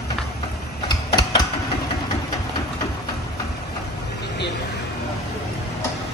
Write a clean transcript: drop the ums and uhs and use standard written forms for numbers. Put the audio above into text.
一点。